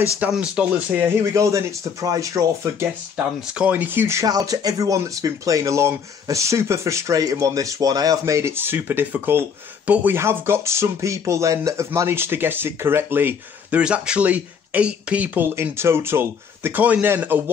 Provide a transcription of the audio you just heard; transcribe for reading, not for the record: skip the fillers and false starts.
Dan's Dollars here. Here we go then, it's the prize draw for Guess Dan's Coin. A huge shout out to everyone that's been playing along. A super frustrating one, this one. I have made it super difficult, but we have got some people then that have managed to guess it correctly. There is actually 8 people in total. The coin then, a